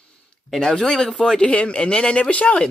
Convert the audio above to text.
And I was really looking forward to him, and then I never saw him.